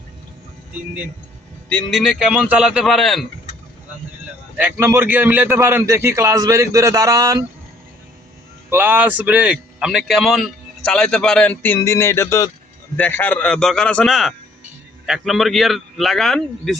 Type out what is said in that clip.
3 দিন। 3 দিনে কেমন চালাতে পারেন? আলহামদুলিল্লাহ। 1 নম্বর গিয়ার মিলাতে পারেন? দেখি, ক্লাচ ব্রেক ধরে দাঁড়ান। ক্লাচ ব্রেক আপনি কেমন চালাইতে পারেন 3 দিনে, এটা তো দেখার দরকার আছে না? 1 নম্বর গিয়ার লাগান।